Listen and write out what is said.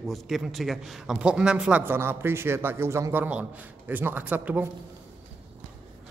Was given to you. And putting them flags on, I appreciate that you haven't got them on, is not acceptable.